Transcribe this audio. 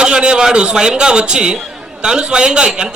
అనేవాడు స్వయంగా వచ్చి తను స్వయంగా ఎంత